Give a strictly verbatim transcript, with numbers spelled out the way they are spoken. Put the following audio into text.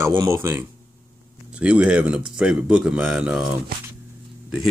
One more thing. So here we have in a favorite book of mine, um, The